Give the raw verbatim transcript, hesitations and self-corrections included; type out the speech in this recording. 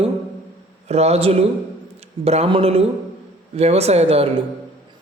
రాజులు, బ్రాహ్మణులు, వ్యవసాయదారులు.